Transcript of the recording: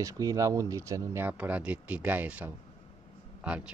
Pescuit la undiță, nu neapărat de tigaie sau altceva.